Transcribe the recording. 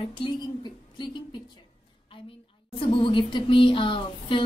Clicking picture. I mean, also Bubu gifted me a film.